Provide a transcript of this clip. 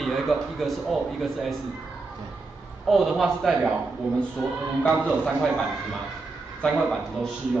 有一个，一个是 O，一个是 S。O 的话是代表我们刚刚不是有三块板子吗？三块板子都适用。